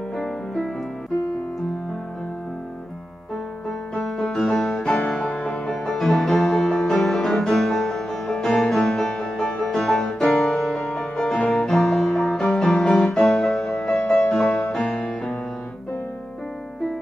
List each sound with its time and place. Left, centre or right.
3.9 s music: centre
5.2 s music: left
5.9 s music: centre